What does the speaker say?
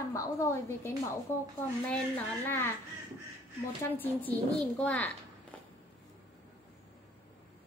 Mẫu rồi, vì cái mẫu cô comment nó là 199.000 cô ạ.